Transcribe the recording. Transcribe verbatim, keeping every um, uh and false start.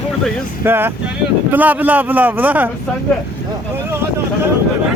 Buradayız. He. Bla bla bla bla. Sen de.